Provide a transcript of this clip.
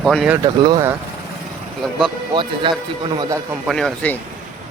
કંપનીઓ ઢગલો હે, લગભગ 5000થી પણ વધારે કંપનીઓ હશે.